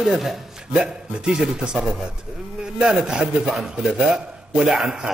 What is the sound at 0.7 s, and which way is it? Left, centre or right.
A man's voice, centre.